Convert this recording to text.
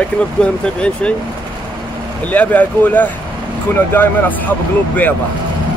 كلمة بتقولها المتابعين شيء؟ اللي أبي أقوله كونوا دائما أصحاب قلوب بيضة.